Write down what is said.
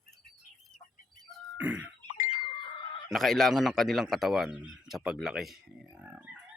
Na kailangan ng kanilang katawan sa paglaki. Ayan.